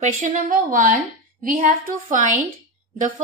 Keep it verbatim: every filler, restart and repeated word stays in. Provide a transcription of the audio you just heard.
Question number one, we have to find the